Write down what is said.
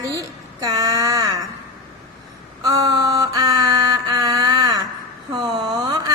ลิกา ออาอา หอ